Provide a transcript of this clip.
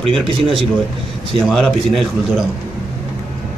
Primera piscina de Siloé se llamaba la piscina del Club Dorado.